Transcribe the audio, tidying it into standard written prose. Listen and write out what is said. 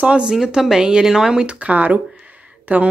Sozinho também, e ele não é muito caro. Então,